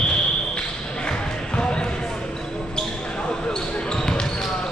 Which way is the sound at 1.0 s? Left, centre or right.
Left.